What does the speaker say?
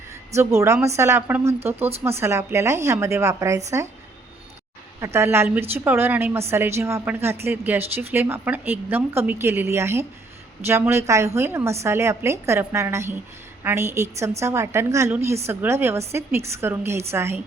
जो गोडा मसाला आपण म्हणतो तोच मसाला आपल्याला ह्यामध्ये वापरायचा आहे. आता लाल मिरची पावडर आणि मसाले जेव्हा आपण घातलेत, गॅसची फ्लेम आपण एकदम कमी केलेली आहे, ज्यामुळे काय होईल, मसाले आपले करपणार नाही. आणि एक चमचा वाटण घालून हे सगळं व्यवस्थित मिक्स करून घ्यायचं आहे.